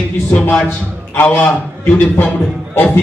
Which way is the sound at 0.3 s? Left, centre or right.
Left.